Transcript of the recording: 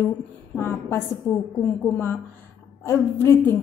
పసుపు, కుంకుమ, ఎవ్రీథింగ్.